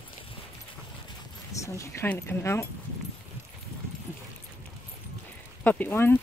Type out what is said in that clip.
This one's trying to come out. Puppy one.